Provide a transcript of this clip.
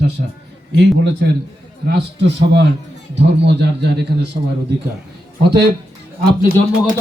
এই বলেছেন, রাষ্ট্র সবার, ধর্ম যার যার, এখানে সবার অধিকার। অতএব আপনি জন্মগত।